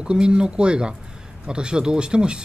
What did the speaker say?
国民の声が私はどうしても必